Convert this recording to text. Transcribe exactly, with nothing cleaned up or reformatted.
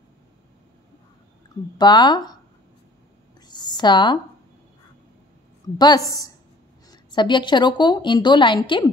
बा, सा, बस। सभी अक्षरों को इन दो लाइन के।